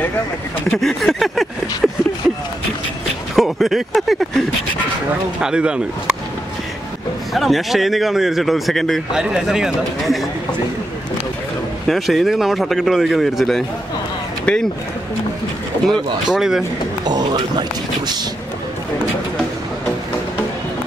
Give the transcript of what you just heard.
അതിതാണ്. ഞാൻ ഷെയ്നിക്കാന്ന് വിചാരിച്ചിട്ടോ ഒരു സെക്കൻഡ്. ഞാൻ ഷെയ്നിക്ക് നമ്മൾ ഷർട്ടൊക്കെ ഇട്ട് വന്നിരിക്കാന്ന് വിചാരിച്ചില്ലേ. പെയിൻ ഒന്ന് റോൾ ചെയ്തേ.